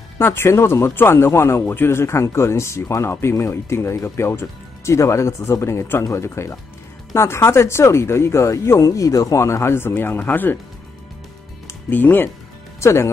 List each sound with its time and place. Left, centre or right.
0.2 s speech: left
11.9 s speech: left
12.8 s speech: left